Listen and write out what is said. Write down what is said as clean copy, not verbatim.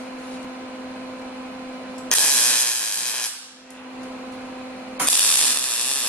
(no speech)